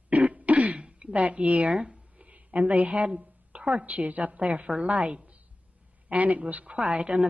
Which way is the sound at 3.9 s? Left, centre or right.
Right.